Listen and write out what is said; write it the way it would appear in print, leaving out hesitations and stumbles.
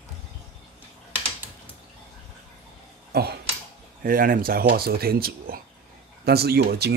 哦，彼按呢毋知画蛇添足哦。但是以我的经验。